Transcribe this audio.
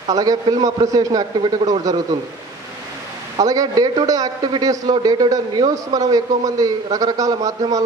అలాగే film appreciation activity కూడా ఒకటి జరుగుతుంది. అలాగే day to day యాక్టివిటీస్లో day to day news మనం ఎక్కువ మంది రకరకాల మాధ్యమాల్లో.